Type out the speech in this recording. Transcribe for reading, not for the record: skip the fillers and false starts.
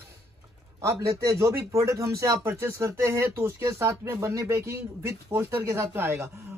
आप लेते हैं, जो भी प्रोडक्ट हमसे आप परचेस करते हैं तो उसके साथ में बन्नी packing with poster के साथ में आएगा।